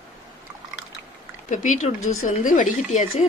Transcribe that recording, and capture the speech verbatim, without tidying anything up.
இப்போ beetroot juice வந்து வடிகட்டியாச்சு.